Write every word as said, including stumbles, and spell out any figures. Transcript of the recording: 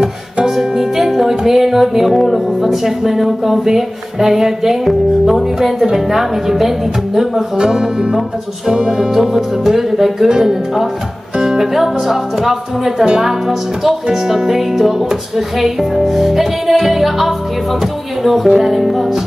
Was het niet dit, nooit meer, nooit meer oorlog of wat zegt men ook alweer? Wij herdenken monumenten met namen, je bent niet een nummer, geloof op je woonplaats onschuldig en toch het gebeurde, wij keurden het af. Maar wel pas achteraf toen het te laat was en toch is dat weten ons gegeven. Herinner je je afkeer van toen je nog klein was?